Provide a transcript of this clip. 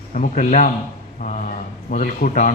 നമുക്കെല്ലാം മുതൽക്കൂട്ടാണ്.